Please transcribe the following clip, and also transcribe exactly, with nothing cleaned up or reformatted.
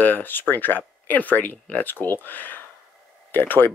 Uh, Springtrap and Freddy. That's cool. Got Toy.